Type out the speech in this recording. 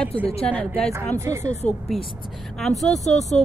To the channel, guys. I'm so, so, so pissed. I'm so, so, so.